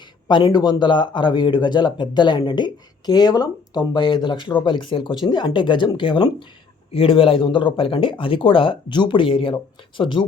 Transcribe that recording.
1267 గజాల పెద్ద ల్యాండ్ అండి. కేవలం 95 లక్షల రూపాయలకి సేల్కి వచ్చింది. అంటే గజం కేవలం 7,500 రూపాయలకండి. అది కూడా జూపూడి ఏరియాలో. సో.